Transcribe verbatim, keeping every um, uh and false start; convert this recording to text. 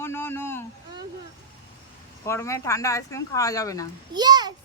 No no, গরমে ঠান্ডা ice cream খাওয়া যাবে না। Yes.